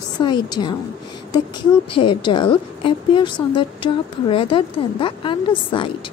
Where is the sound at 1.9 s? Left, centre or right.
Centre.